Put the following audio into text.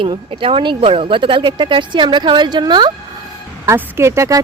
এটা অনেক বড়। গতকালকে একটা কাটছি আমরা খাওয়ার জন্য, আজকে এটা।